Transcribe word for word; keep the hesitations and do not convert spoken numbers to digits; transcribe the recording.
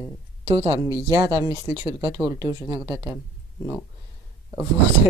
То там я там, если что-то готовлю, тоже иногда там, ну, вот.